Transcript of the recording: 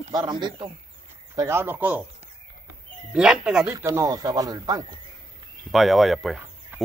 Va, Rambito, pegado los codos. Bien pegadito, no se vale el banco. Vaya, vaya, pues.